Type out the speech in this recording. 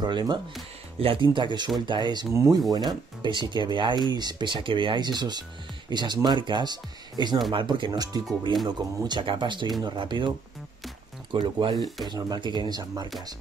Problema. La tinta que suelta es muy buena, pese a que veáis esas marcas, es normal porque no estoy cubriendo con mucha capa, estoy yendo rápido, con lo cual es normal que queden esas marcas.